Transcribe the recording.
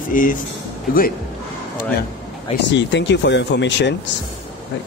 Is good. Alright. Yeah. I see. Thank you for your information. Right.